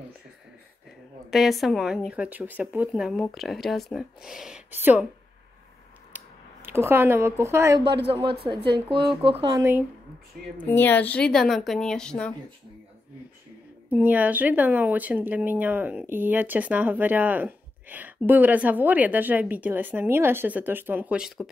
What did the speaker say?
Да я сама не хочу, вся потная, мокрая, грязная. Все. Kochanego kochaję bardzo mocno. Dziękuję, kochany. Неожиданно, конечно. Неожиданно очень для меня. И я, честно говоря, был разговор, я даже обиделась на Милоша за то, что он хочет купить.